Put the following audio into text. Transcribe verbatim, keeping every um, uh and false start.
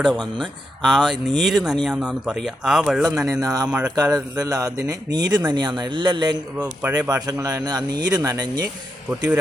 ഇവിടെ വന്ന് ആ നീര് നനയാന്നാണ് പറയുക. ആ വെള്ളം നനയുന്ന ആ മഴക്കാലത്തെല്ലാം അതിന് നീര് നനയാന്ന് എല്ലാ പഴയ ഭാഷകളാണ്. ആ നീര് നനഞ്ഞ് കൊട്ടിയൂർ.